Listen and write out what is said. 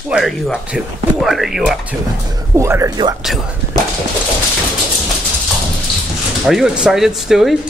What are you up to? What are you up to? What are you up to? Are you excited, Stewie?